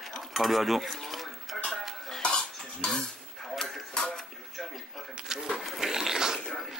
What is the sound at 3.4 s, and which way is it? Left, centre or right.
Music, centre.